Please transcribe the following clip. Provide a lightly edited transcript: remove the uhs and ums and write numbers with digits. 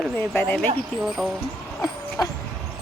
Ve ben eve gidiyorum.